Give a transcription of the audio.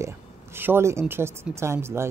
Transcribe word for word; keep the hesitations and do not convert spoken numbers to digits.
Surely interesting times lie.